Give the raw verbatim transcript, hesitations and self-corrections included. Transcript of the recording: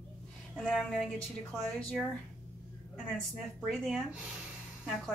And then I'm gonna get you to close your, and then sniff, breathe in. Now close.